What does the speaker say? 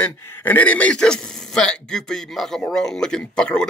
And then he meets this fat, goofy Michael Marone looking fucker with